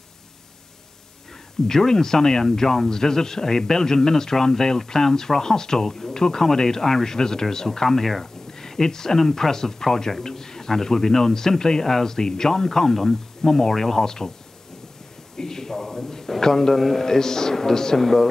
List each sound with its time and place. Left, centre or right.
1.7 s speech: centre
15.3 s a sound: centre
16.3 s speech: centre